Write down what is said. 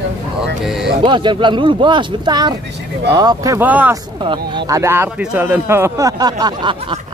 Oke. Bos, jangan pulang dulu, bos, bentar. Oke, bos. Ada artis soalnya.